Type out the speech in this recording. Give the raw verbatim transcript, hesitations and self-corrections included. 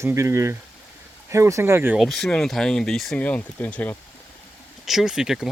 준비를 해올 생각이에요. 없으면 다행인데 있으면 그때는 제가 치울 수 있게끔.